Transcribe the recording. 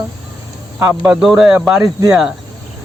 আব্বা দৌড়ায় বাড়িতে নিয়া।